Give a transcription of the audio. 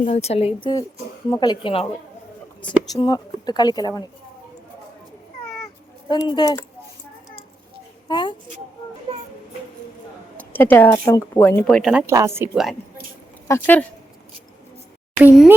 എന്താ വെച്ചാൽ ഇത് ചുമ്മാ കളിക്കണ, ചുമ്മാ ഇട്ട് കളിക്കല പണി. എന്ത്? ടാറ്റാ. അപ്പം നമുക്ക് പോവാൻ, ഇനി പോയിട്ടാണ് ക്ലാസ്സിൽ പോവാൻ. അക്കർ. പിന്നെ.